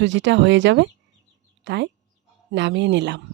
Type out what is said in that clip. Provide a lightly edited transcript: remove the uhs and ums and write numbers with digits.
সুজিটা হয়ে যাবে, তাই নামিয়ে নিলাম।